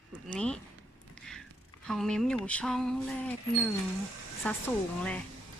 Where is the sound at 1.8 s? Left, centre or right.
Centre.